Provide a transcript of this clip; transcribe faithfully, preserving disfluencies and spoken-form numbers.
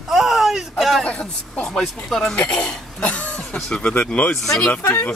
Oh, he's Ek dink hy gaan spoeg, maar hy spoeg daarin nie. But that noise is enough to.